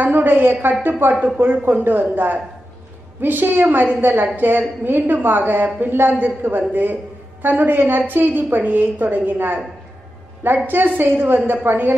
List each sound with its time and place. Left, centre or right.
0.0 s a woman's voice: right
10.7 s a woman's voice: right